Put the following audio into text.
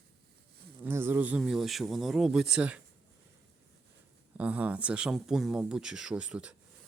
Не зрозуміло, що воно робиться. Ага, це шампунь, мабуть, чи щось тут.